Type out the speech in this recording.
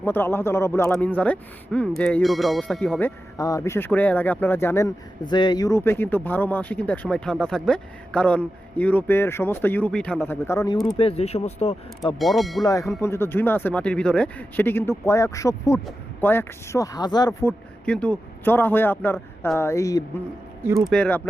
একমাত্র আল্লাহ তাআলা রব্বুল আলামিন জানে যে ইউরোপের অবস্থা কী হবে। আর বিশেষ করে এর আগে আপনারা জানেন যে ইউরোপে কিন্তু 12 মাসই কিন্তু একসময় ঠান্ডা থাকবে, কারণ ইউরোপের সমস্ত ইউরোপেই ঠান্ডা থাকবে। কারণ ইউরোপে যে সমস্ত বরফগুলো এখন পর্যন্ত জমা আছে মাটির ভিতরে, সেটি কিন্তু কয়েকশো ফুট, কয়েকশো হাজার ফুট কিন্তু চড়া হয়ে আপনার এই ইউরোপের আপনার।